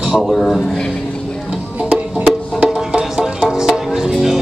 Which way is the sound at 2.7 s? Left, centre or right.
Centre.